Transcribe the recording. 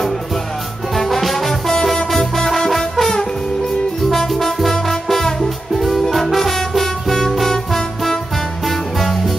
(no speech)